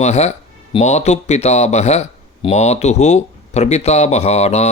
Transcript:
மாது பிதாமக மாதுஹு பிரபிதாமகானாம்.